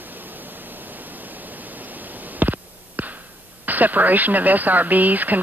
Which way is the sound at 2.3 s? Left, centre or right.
Right.